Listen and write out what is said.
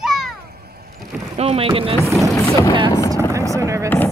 Oh my goodness, it's so fast. I'm so nervous.